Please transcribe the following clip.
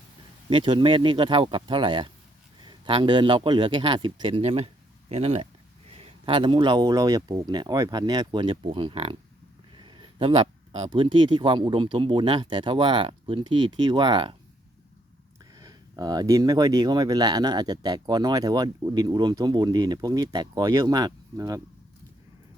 เมตรชนเมตรนี่ก็เท่ากับเท่าไหร่อ่ะ ทางเดินเราก็เหลือแค่50 เซนใช่ไหมแค่นั้นแหละ ถ้าสมมุติเราจะปลูกเนี่ยอ้อยพันธุ์เนี่ยควรจะปลูกห่างๆสำหรับพื้นที่ที่ความอุดมสมบูรณ์นะแต่ถ้าว่าพื้นที่ที่ว่า ดินไม่ค่อยดีก็ไม่เป็นไรอันนั้นอาจจะแตกกอน้อยแต่ว่าดินอุดมสมบูรณ์ดีเนี่ยพวกนี้แตกกอเยอะมากนะครับ